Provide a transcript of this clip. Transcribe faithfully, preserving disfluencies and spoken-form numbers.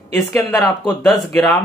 इसके अंदर आपको दस ग्राम।